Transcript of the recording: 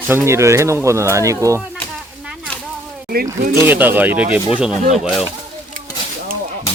정리를 해놓은 거는 아니고 이쪽에다가 이렇게 모셔놓나 봐요.